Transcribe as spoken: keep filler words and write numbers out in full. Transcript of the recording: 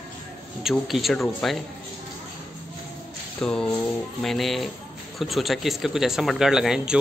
जो कीचड़ रोक पाए। तो मैंने खुद सोचा कि इसका कुछ ऐसा मडगार्ड लगाएं जो।